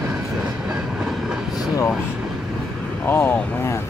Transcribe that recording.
So, oh man.